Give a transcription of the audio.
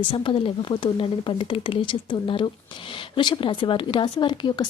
సంపదలు ఇవ్వబోతున్నాడని పండితులు తెలియజేస్తున్నారు. వృషభ రాశి వారు. ఈ రాశి వారికి యొక్క